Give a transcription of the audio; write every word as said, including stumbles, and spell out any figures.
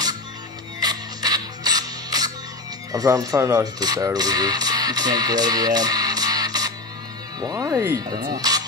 I'm trying, I'm trying to not hit this ad over here. You can't get out of the ad. Why? I don't know.